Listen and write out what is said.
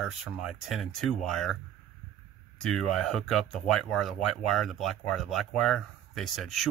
From my 10 and 2 wire. Do I hook up the white wire, the white wire, the black wire, the black wire? They said, sure.